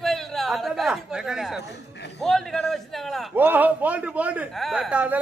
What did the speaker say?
Bolt கடை வச்சிருந்தாங்களா? ஓஹோ, bolt bolt.